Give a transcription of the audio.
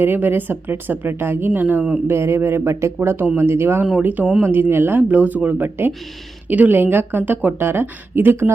ಬೇರೆ ಬೇರೆ ಸಪ್ರೇಟ್ ಸಪ್ರೇಟಾಗಿ ನಾನು ಬೇರೆ ಬೇರೆ ಬಟ್ಟೆ ಕೂಡ ತೊಗೊಂಬಂದಿದ್ದೆ. ಇವಾಗ ನೋಡಿ, ತೊಗೊಂಬಂದಿದ್ನಲ್ಲ ಬ್ಲೌಸ್ಗಳು ಬಟ್ಟೆ, ಇದು ಲೆಹಂಗಾಕ್ಕಂತ ಕೊಟ್ಟಾರ. ಇದಕ್ಕೆ.